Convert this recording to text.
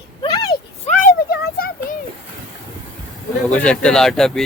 बघू शकता लाटा बीच.